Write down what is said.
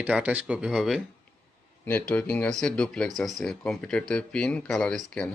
এটা 28 কপি হবে। নেটওয়ার্কিং আছে, ডুপ্লেক্স আছে, কম্পিউটারতে pin, colour scan.